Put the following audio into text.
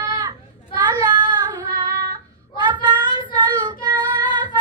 بناها رفع سمكها.